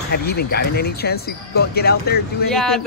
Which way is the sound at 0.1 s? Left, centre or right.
Left.